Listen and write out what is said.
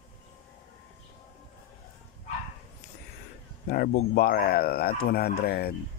Narbog barrel at 100.